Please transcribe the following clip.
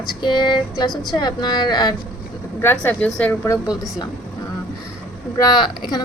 আজকের ক্লাস হচ্ছে আপনার ড্রাগস অ্যাবিউসের উপরে বলতেছিলাম। এখানে।